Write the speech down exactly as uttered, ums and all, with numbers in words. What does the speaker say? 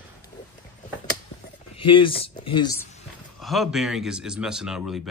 His, his hub bearing is, is messing up really bad.